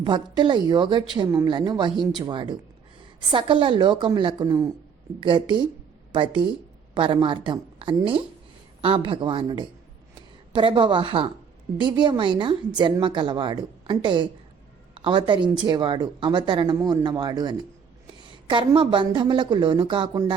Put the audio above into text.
భక్తుల యోగక్షేమములను వహించువాడు. సకల లోకములకును గతి, పతి, పరమార్థం అన్నీ ఆ భగవానుడే. ప్రభవః దివ్యమైన జన్మ కలవాడు, అంటే అవతరించేవాడు, అవతరణము ఉన్నవాడు అని. కర్మ బంధములకు లోను కాకుండా.